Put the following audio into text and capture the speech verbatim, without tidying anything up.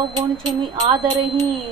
गुण छिमि आदरही।